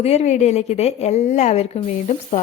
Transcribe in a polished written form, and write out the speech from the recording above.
പുതിയൊരു വീഡിയോയിലേക്ക് ഇതേ എല്ലാവർക്കും വീണ്ടും സ്വാഗതം.